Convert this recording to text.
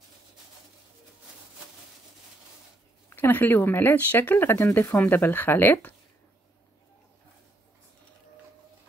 كنخليوهم على هذا الشكل. غادي نضيفهم دابا للخليط.